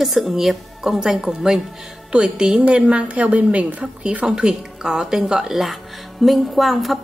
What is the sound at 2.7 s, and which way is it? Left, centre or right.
A woman's voice, right.